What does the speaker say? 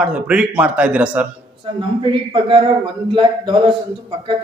Predict ಮಾಡ್ತಾ ಇದ್ದೀರಾ sir? Sir, ನಮ್ಮ ಪ್ರಿಡಿಕ್ಟ್ ಪ್ರಕಾರ $1 ಲ್ಯಾಕ್ ಅಂತೂ ಪಕ್ಕ.